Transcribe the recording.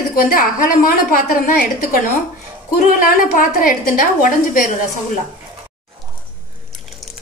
இதுக்கு வந்து அகலமான பாத்திரம் தான் எடுத்துக்கணும். குறுகலான பாத்திரம் எடுத்துட்டா உடஞ்சு போயிடும் ரசகுல்லா.